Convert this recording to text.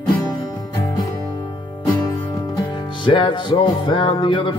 Sad soul found the other.